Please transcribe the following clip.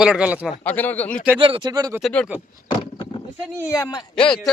పట్టుకో లక్ష్మణ, అక్కడ పట్టుకో. నువ్వు తెడ్డు పెట్టుకో, తెడ్డు పెట్టుకో, తెడ్డు పెట్టుకో. ఏ.